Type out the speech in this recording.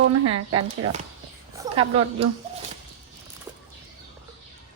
มาหากันใช่หรอ ขับรถอยู่